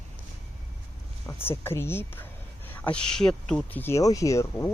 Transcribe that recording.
А це кріп. А ще тут є огірок.